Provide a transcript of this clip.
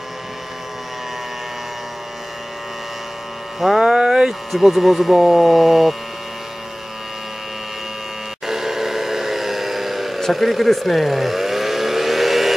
はい、ズボズボズボ。着陸ですね。